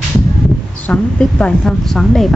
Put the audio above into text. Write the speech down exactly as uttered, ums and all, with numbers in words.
Xoắn tiếp toàn thân, xoắn đẹp.